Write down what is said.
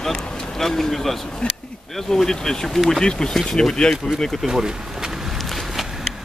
Транспортний засіб. Трезвого водителя, щоб був водій з посвідченням водія відповідної категорії.